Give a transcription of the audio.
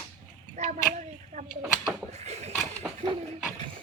আমার লগে কাম করো।